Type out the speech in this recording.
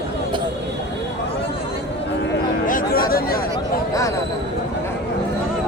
না।